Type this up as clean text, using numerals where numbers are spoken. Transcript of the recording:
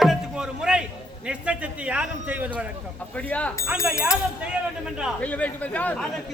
வருடத்துக்கு ஒரு முறை நிஷ்டசக்தி யாகம் செய்வது வழக்கம். அப்படியா? அந்த யாகம் செய்ய வேண்டும் என்றால் செய்ய வேண்டும் என்றால் அதற்கு.